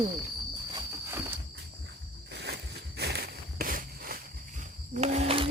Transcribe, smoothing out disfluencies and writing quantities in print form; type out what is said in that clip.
ว้า